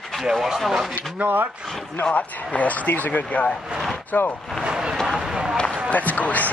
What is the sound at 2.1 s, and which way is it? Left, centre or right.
Speech, left.